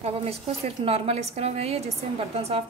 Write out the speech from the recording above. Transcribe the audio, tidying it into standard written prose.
अब हम इसको सिर्फ नॉर्मल स्क्रब है ये, जिससे हम बर्तन साफ़।